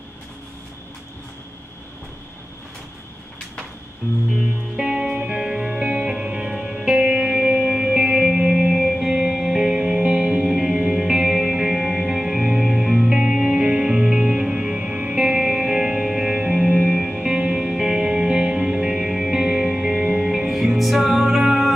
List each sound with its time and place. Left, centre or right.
4.3 s music: centre